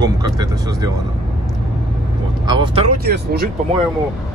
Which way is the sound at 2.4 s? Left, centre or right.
Centre.